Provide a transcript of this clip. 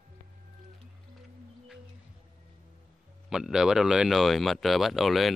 Mặt trời bắt đầu lên rồi, mặt trời bắt đầu lên.